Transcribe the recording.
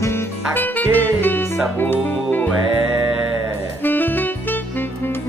Aquele sabor, é.